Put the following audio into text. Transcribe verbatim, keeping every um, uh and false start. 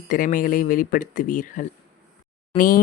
திறமைகளை வெளிப்படுத்துவீர்கள்.